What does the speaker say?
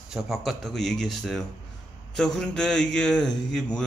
자, 바꿨다고 얘기했어요. 자, 그런데 이게 뭐야?